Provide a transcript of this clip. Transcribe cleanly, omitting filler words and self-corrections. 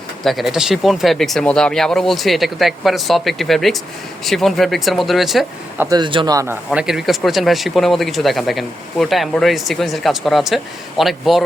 দেখেন এটা শিফন ফ্যাব্রিক্সের মধ্যে, আমি আবারও বলছি এটা কিন্তু একবারে সফট একটি ফ্যাব্রিক্স, শিফন ফ্যাব্রিক্সের মধ্যে রয়েছে আপনাদের জন্য আনা। অনেকে রিকোয়েস্ট করেছেন ভাই শিফনের মধ্যে কিছু দেখান। দেখেন পুরোটা এমব্রয়ডারি সিকোয়েন্সের কাজ করা আছে, অনেক বড়।